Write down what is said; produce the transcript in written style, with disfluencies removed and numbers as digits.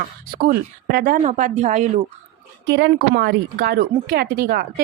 School ప్రధానోపాధ్యాయులు కిరణ్ కుమారి గారు ముఖ్య అతిథిగా.